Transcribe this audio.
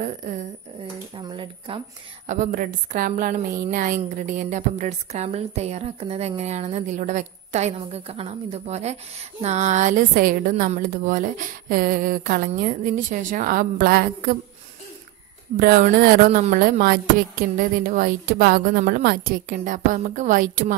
നമ്മളെടുക്കാം. അപ്പോൾ bread സ്ക്രാമ്പിളാണ് മെയിനായ ingredient. അപ്പോൾ bread scramble തയ്യാറാക്കുന്നത് എങ്ങനെയാണെന്ന് ഇതിലൂടെ വ്യക്തമായി നമുക്ക് കാണാം. ഇതുപോലെ നാല് സൈഡും നമ്മളിതുപോലെ കളഞ്ഞതിന് ശേഷം ആ ബ്ലാക്ക് ബ്രൗൺ നിറം നമ്മൾ മാറ്റി വെക്കുന്നുണ്ട്. ഇതിന്റെ വൈറ്റ് ഭാഗം നമ്മൾ മാറ്റി വെക്കുന്നുണ്ട്. അപ്പോൾ നമുക്ക് വൈറ്റ്